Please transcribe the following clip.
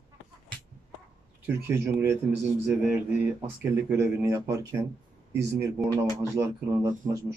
Türkiye Cumhuriyetimizin bize verdiği askerlik görevini yaparken İzmir Bornova Hacılar Kırı'nda tanışmış.